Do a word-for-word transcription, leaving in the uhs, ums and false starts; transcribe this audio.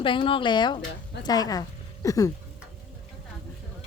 ไปข้างนอกแล้ว ใช่ค่ะ